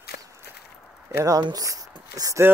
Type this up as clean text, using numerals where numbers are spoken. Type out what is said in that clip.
And I'm still.